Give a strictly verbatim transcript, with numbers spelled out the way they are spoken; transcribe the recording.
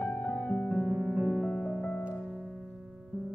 (no speech)